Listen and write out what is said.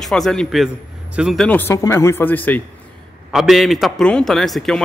Fazer a limpeza. Vocês não têm noção como é ruim fazer isso aí. A BM tá pronta, né? Essa aqui é uma